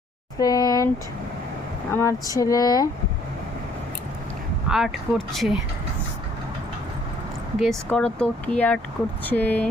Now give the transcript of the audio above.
Friend, আমার ছেলে art করছে। গেস করো তো কি আর্ট করছে।